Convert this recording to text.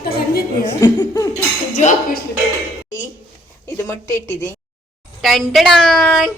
ಇದು ಮೊಟ್ಟೆ ಇಟ್ಟಿದೆ. ಟಂಟಡಾನ್.